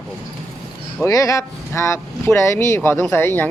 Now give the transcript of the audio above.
โอเคครับ หากผู้ใดมีข้อสงสัยอหย่าง